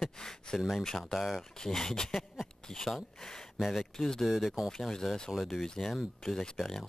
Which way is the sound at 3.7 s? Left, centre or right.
Centre.